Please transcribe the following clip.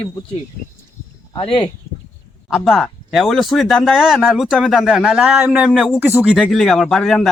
বুঝছি। আরে আব্বা, হ্যাঁ, ওইলো চুরির দান দেয় না লুচ্চামি দান দেয় না, লা এমনি এমনি উকি সুকি দেখি লিগা আমার বাড়ির দান।